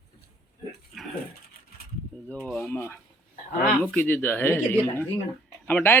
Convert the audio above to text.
તો જો આમાં હવે મૂકી દીધા હે મૂકી દીધા રીંગણા. રીંગણા. આમાં.